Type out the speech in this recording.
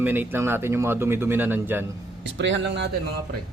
Eliminate lang natin yung mga dumi-dumi na nandyan. Sprayhan lang natin mga pre.